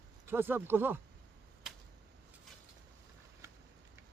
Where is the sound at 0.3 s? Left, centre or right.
Centre.